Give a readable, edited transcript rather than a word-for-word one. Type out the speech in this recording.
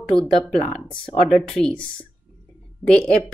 To the plants or the trees. They